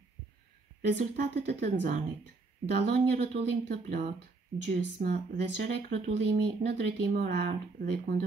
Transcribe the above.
Rezultatet e të nxënit. Dallon një rrotullim të plotë, gjysmë dhe çerek rrotullimi në drejtim orar dhe kundër.